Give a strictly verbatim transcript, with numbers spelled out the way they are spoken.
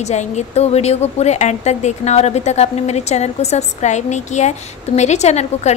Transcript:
जाएंगे। तो वीडियो को पूरे एंड तक देखना और अभी तक आपने मेरे चैनल को सब्सक्राइब नहीं किया है तो मेरे चैनल को कर।